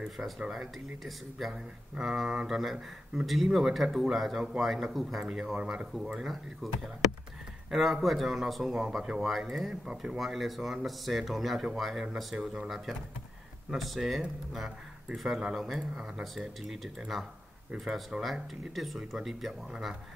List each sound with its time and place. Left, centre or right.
0.5 s speech: centre
15.8 s speech: centre
16.2 s speech: centre